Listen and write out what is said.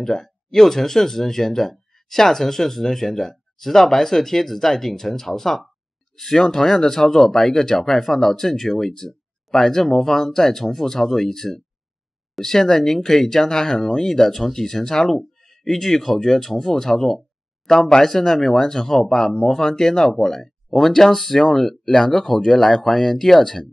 转，右层顺时针旋转，下层顺时针旋转，直到白色贴纸在顶层朝上。使用同样的操作，把一个角块放到正确位置，摆正魔方，再重复操作一次。现在您可以将它很容易的从底层插入，依据口诀重复操作。当白色那面完成后，把魔方颠倒过来。我们将使用两个口诀来还原第二层。